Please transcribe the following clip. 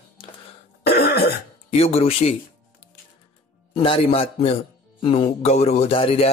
યુગ ઋષિ નારી મહાત્મ્યનું ગૌરવ વધારી રહ્યા.